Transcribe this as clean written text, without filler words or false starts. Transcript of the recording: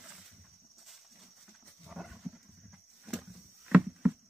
(no speech)